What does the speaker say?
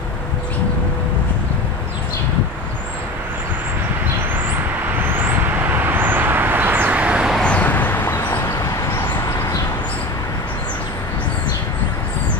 (no speech)